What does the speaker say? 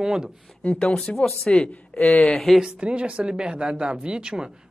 Então, se você restringe essa liberdade da vítima,